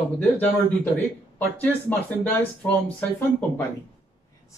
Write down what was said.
আমাদের জানুয়ারি 2 তারিখ, purchase merchandise from Saifan company.